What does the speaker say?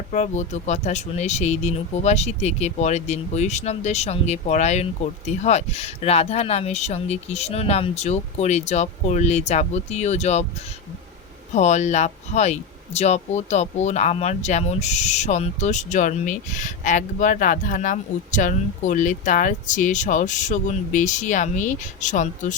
তারপর ব্রত কথা শুনে সেই দিন উপবাসী থেকে পরের দিন বৈষ্ণবদের সঙ্গে পরায়ণ করতে হয়। রাধা নামের সঙ্গে কৃষ্ণ নাম যোগ করে জপ করলে যাবতীয় জপ ফল লাভ হয়। জপ তপ আমার যেমন সন্তোষ জন্মে, একবার রাধা নাম উচ্চারণ করলে তার চেয়ে সহস্রগুণ বেশি আমি সন্তোষ।